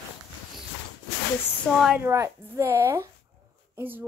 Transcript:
The side right there is